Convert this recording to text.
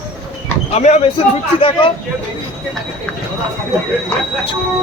আমি আর বেশি ঢুকছি, দেখো।